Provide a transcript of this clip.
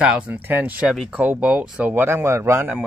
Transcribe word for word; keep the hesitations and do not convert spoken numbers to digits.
twenty ten Chevy Cobalt. So what I'm gonna run, I'm